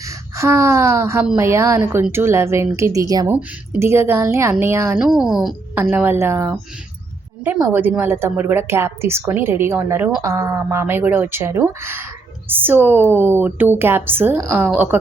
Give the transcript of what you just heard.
హమ్మయ్య అనుకుంటూ 11కి దిగాము. దిగగానే అన్నయ్యను అన్న వాళ్ళ అంటే మా వదిన వాళ్ళ తమ్ముడు కూడా క్యాబ్ తీసుకొని రెడీగా ఉన్నారు. మామయ్య కూడా వచ్చారు. సో 2 క్యాబ్స్, ఒక.